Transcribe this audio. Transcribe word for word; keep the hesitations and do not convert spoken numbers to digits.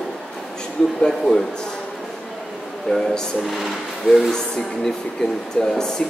You should look backwards. There are some very significant uh,